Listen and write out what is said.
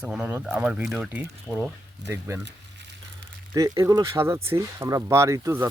অনুরোধ, আমার ভিডিওটি পুরো দেখবেন। তো এগুলো সাজাচ্ছি আমরা বাড়িতেও।